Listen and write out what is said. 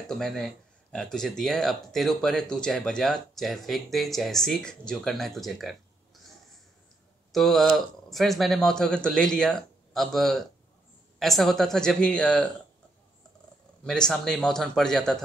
तो मैंने तुझे दिया है, अब तेरे ऊपर है, तू चाहे बजा, चाहे फेंक दे, चाहे सीख, जो करना है तुझे कर। तो फ्रेंड्स, मैंने माउथ ऑर्गन तो ले लिया। अब ऐसा होता था जब भी मेरे सामने माउथ ऑर्गन पड़ जाता था।